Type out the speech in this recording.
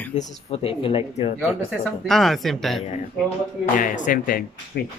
This is photo if you like to. You want to say something? Ah, same time. Yeah, okay. Yeah, same time. Wait.